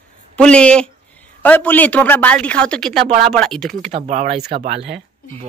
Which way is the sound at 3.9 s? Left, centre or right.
Right.